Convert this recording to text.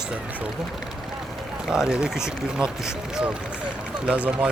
Göstermiş oldum. Tarihe de küçük bir not düşmüş olduk. Plaza.